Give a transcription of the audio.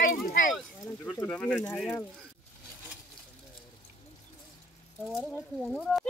نجيب لكم 8 جنيه. صوريها يا نورة.